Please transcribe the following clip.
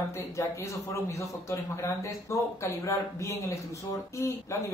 Ya que esos fueron mis dos factores más grandes: no calibrar bien el extrusor y la